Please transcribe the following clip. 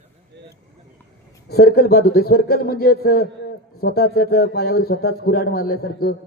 Circle बाद होतोय. Circle म्हणजेच स्वतःच्याच पायावर स्वतःच कुऱ्हाड मारल्यासारखं.